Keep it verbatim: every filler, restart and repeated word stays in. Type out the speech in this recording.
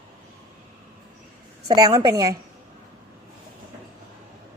แสดงว่ามันเป็นไง